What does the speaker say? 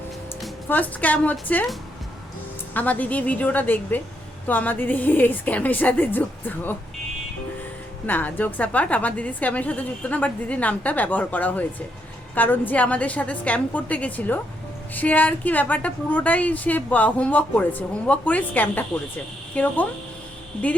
First scam হচ্ছে, আমার দিদি ভিডিওটা দেখবে, তো আমার দিদি এই স্ক্যামের সাথে যুক্ত না, জোকস অ্যাপার্ট, আমার দিদি স্ক্যামের সাথে যুক্ত না, বাট দিদির নামটা ব্যবহার করা হয়েছে। কারণ যে আমাদের সাথে স্ক্যাম করতে গেছিলো সে আর কি ব্যাপারটা পুরোটাই সে হোমওয়ার্ক করেছে, হোমওয়ার্ক করে স্ক্যামটা করেছে। কীরকম? দিদি।